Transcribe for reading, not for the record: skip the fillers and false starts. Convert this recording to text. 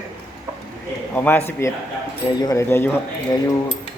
เอามา 11 เหลืออยู่เท่าไหร่ เหลืออยู่